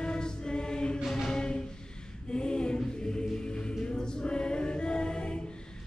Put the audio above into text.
They lay in fields where they.